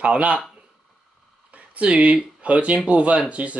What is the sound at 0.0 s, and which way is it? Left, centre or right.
Speech, right.